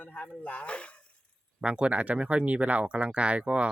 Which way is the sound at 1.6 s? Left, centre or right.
Centre.